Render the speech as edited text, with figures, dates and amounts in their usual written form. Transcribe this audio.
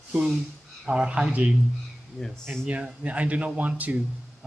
Who are hiding. Yes. And yeah, I do not want to.